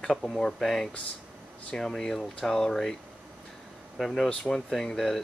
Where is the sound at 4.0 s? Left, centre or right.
Centre.